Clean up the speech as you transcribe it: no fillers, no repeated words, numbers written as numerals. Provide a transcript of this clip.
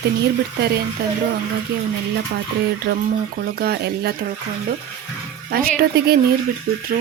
ನೀರು ಬಿಡ್ತಾರೆ ಅಂತಂದರು. ಹಂಗಾಗಿ ಅವನ್ನೆಲ್ಲ ಪಾತ್ರೆ, ಡ್ರಮ್ಮು, ಕೊಳಗ ಎಲ್ಲ ತೊಳ್ಕೊಂಡು ಅಷ್ಟೊತ್ತಿಗೆ ನೀರು ಬಿಟ್ಬಿಟ್ರು.